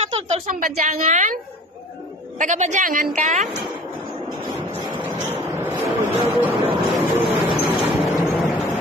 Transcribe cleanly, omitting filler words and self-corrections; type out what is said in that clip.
Tultol sa Badiangan? Taga Badiangan ka?